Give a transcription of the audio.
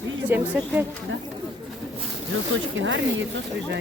75. Да. Желточки гарні, яйцо свіже.